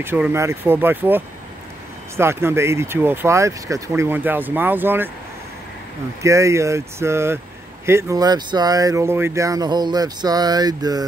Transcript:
Automatic 4x4. Stock number 8205. It's got 21,000 miles on it. Okay, it's hitting the left side all the way down the whole left side.